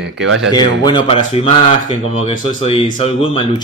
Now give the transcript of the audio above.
Que vaya Que es bueno para su imagen, como que yo soy Saul Goodman.